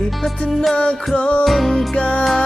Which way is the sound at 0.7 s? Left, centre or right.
Centre.